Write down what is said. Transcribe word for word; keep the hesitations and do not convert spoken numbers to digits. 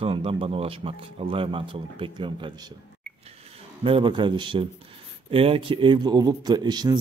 Kanalından bana ulaşmak. Allah'a emanet olun. Bekliyorum kardeşlerim. Merhaba kardeşlerim. Eğer ki evli olup da eşiniz